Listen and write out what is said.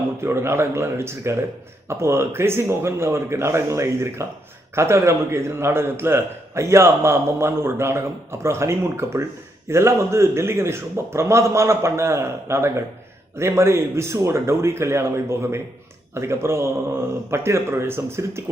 மூர்த்தியோட நாடகங்கள்லாம் நடிச்சிருக்காரு. அப்போது கிரேசி மோகன் அவருக்கு நாடகங்கள்லாம் எழுதியிருக்கான். காத்தாடி ராமருக்கு எழுதின நாடகத்தில் ஐயா அம்மா அம்மம்மான்னு ஒரு நாடகம், அப்புறம் ஹனிமூன் கப்புள், இதெல்லாம் வந்து டெல்லி கணேஷ் ரொம்ப பிரமாதமான பண்ண நாடகங்கள். அதே மாதிரி விசுவோட டௌரி கல்யாண வைபோகமே, அதுக்கப்புறம் பட்டின பிரவேசம், சிரித்து.